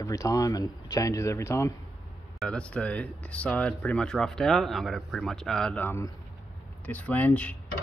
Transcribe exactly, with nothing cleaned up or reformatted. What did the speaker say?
Every time, and it changes every time. So that's the this side pretty much roughed out. I'm gonna pretty much add um, this flange.